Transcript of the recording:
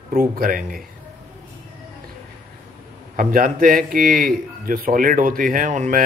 Prove करेंगे। हम जानते हैं कि जो सॉलिड होती हैं उनमें।